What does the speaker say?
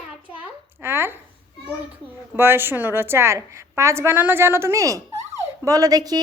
আর বয়স 15। 4। 5 বানানো জানো তুমি? বলো দেখি।